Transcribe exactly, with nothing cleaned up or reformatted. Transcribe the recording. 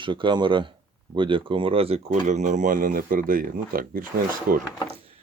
Що камера в будь-якому разі колір нормально не передає. Ну так, більш-менш схоже.